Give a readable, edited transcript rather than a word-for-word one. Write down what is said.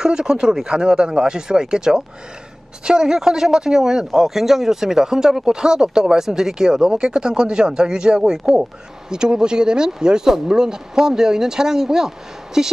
Cruise control이 가능하다는 거 아실 수가 있겠죠. Steering wheel 컨디션 같은 경우에는 굉장히 좋습니다. 흠잡을 곳 하나도 없다고 말씀드릴게요. 너무 깨끗한 컨디션 잘 유지하고 있고, 이쪽을 보시게 되면 열선 물론 포함되어 있는 차량이고요. TC